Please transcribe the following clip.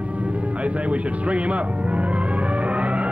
I say we should string him up.